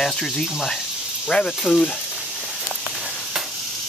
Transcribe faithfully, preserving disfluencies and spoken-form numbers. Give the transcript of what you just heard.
Bastard's eating my rabbit food.